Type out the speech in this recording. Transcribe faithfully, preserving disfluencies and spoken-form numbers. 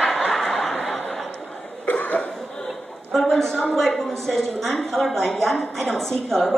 But when some white woman says to you, I'm colorblind, yeah, I'm, I don't see color.